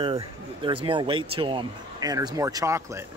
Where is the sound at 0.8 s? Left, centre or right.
Centre.